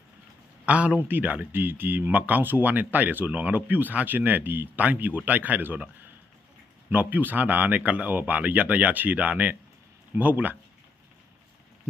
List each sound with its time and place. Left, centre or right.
0.7 s speech: centre
6.9 s speech: right